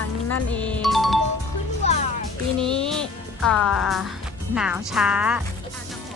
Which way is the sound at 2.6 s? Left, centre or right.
Centre.